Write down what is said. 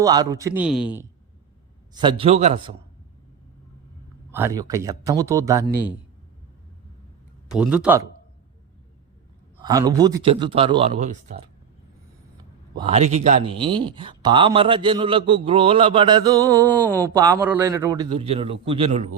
ఆ రుచిని సద్యోగరసం వారి యొక్క యత్నముతో దాన్ని పొందుతారు, అనుభూతి చెందుతారు, అనుభవిస్తారు. వారికి కానీ పామర జనులకు గ్రోలబడదు. పామరులైనటువంటి దుర్జనులు, కుజనులు.